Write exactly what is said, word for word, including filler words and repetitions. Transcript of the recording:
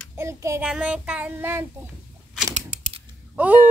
El que ganó es ganante. Uh.